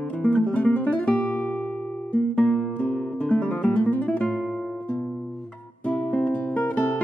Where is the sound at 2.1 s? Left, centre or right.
Left.